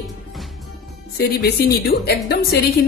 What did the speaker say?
চেৰি বেছি নিদো, একদম চেৰিখিনি।